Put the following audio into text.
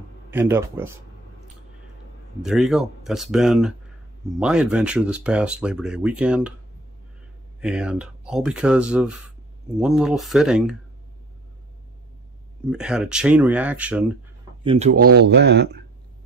end up with. There you go. That's been my adventure this past Labor Day weekend, and all because of one little fitting had a chain reaction into all of that.